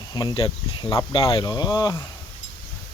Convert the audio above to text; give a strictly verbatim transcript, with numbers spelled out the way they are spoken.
มันจะรับได้เหรอ?